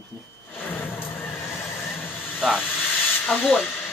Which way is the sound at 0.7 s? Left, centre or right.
Left.